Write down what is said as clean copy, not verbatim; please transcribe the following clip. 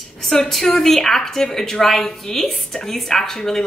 So to the active dry yeast, yeast actually really